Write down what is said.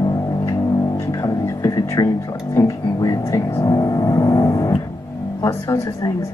I keep having these vivid dreams, like thinking weird things. What sorts of things?